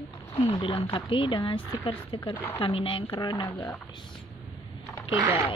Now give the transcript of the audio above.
Dilengkapi dengan stiker-stiker Pertamina yang keren ya guys. Oke guys.